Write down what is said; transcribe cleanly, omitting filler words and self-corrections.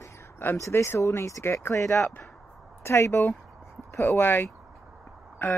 So this all needs to get cleared up, table put away.